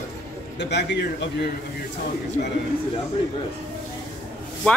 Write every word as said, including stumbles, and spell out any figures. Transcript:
The back of your of your of your tongue is gotta. I'm pretty impressed. Why?